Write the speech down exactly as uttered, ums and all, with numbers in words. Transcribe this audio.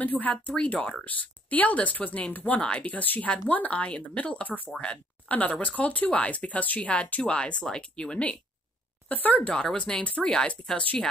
Who had three daughters. The eldest was named One Eye because she had one eye in the middle of her forehead. Another was called Two Eyes because she had two eyes like you and me. The third daughter was named Three Eyes because she had